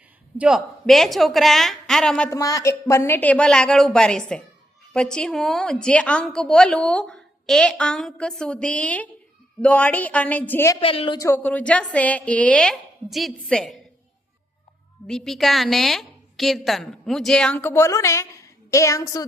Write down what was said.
જો, બે છોકરા આ રમતમાં બંને ટેબલ આગળ ઊભા રહેશે. પછી હું જે અંક બોલું એ અંક સુધી દોડી અને જે પહેલું છોકરું જશે એ જીતશે. દીપિકા અને કીર્તન, હું જે અંક બોલું ને એ અંક સુધી.